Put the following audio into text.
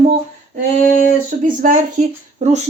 Собі зверху рушник.